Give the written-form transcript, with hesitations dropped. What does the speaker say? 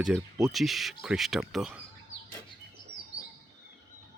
2025 খ্রিস্টাব্দ।